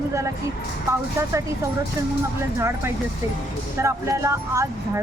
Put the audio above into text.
झाला की पावसासाठी संरक्षण म्हणून आपल्याला झाड पाहिजे असते, तर आपल्याला आज झाड.